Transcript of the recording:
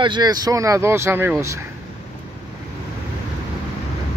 Calle Zona 2, amigos.